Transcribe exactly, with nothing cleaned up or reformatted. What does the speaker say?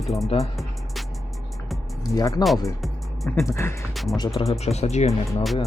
Wygląda jak nowy. No może trochę przesadziłem jak nowy.